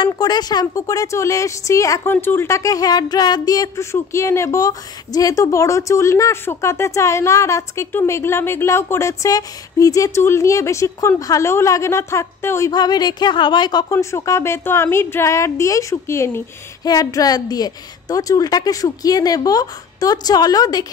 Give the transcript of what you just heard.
করে শ্যাম্পু করে চলে এসেছি। এখন চুলটাকে হেয়ার ড্রায়ার দিয়ে একটু শুকিয়ে নেব, যেহেতু বড় চুল না, শুকাতে চায় না। আর আজকে একটু মেঘলা মেঘলাও করেছে, ভিজে চুল নিয়ে বেশিক্ষণ ভালোও লাগে না থাকতে, ওইভাবে রেখে হাওয়ায় কখন শুকাবে, তো আমি ড্রায়ার দিয়েই শুকিয়ে নিই, হেয়ার ড্রায়ার দিয়ে। তো চুলটাকে শুকিয়ে নেব। তো চলো দেখে।